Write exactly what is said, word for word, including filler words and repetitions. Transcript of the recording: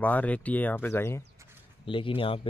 बाहर रहती है यहाँ पे गायें, लेकिन यहाँ पे।